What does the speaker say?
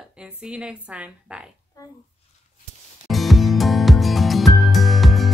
And see you next time. Bye. Bye.